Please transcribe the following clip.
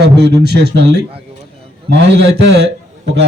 ఇన్స్టిట్యూషనల్లీ మామూలుగా అయితే ఒక.